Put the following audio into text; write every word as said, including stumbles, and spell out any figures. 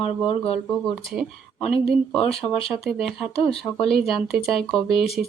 আমার বর গল্প করছে। অনেকদিন পর সবার সাথে দেখা, তো সকলেই জানতে চায় কবে এসেছি।